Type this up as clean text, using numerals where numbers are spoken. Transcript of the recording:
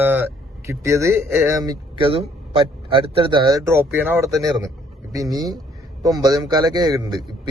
കിട്ടിയത് മിക്കതും അടുത്തടുത്ത്, അതായത് ഡ്രോപ്പ് ചെയ്യണ അവിടെ തന്നെ ആയിരുന്നു. ഇപ്പൊ ഇനി ഇപ്പൊ 9:45 ആയിട്ടുണ്ട്. ഇപ്പൊ.